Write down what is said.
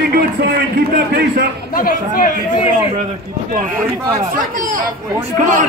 Good, Simon. Keep that pace up. Keep it going, brother. Keep it going. 45 seconds. Come on.